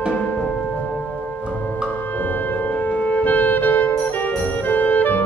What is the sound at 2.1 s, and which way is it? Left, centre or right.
Music, left.